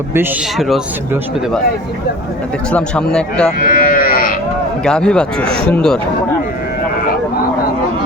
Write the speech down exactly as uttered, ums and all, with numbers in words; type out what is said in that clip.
চব্বিশ রোজ বৃহস্পতিবার। দেখছিলাম সামনে একটা গাভী বাছুর সুন্দর।